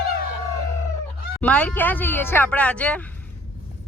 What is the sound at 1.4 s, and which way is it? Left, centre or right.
Speech, centre.